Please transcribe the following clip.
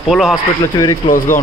Apollo hospital వచ్చి very క్లోజ్గా.